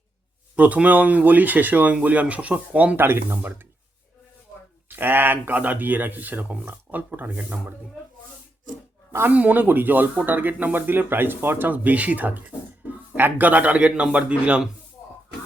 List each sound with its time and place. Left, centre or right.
0.5 s a man's voice: centre
3.0 s speech: right
4.9 s speech: right
9.3 s a man's voice: centre